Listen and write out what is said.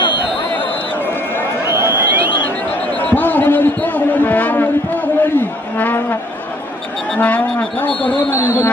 Power khuloli, power khuloli, power khuloli, power khuloli. Power corona ni.